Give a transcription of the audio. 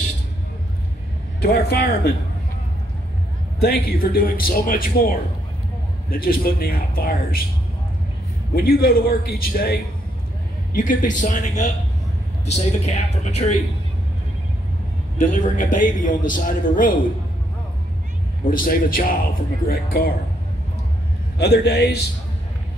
To our firemen, thank you for doing so much more than just putting out fires. When you go to work each day, you could be signing up to save a cat from a tree, delivering a baby on the side of a road, or to save a child from a wrecked car. Other days,